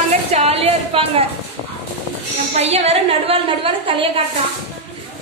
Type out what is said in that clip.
ஜாலியா இருப்பாங்க. என் பையன் வேற நடுவால நடுவால தலையை காட்டுறான்.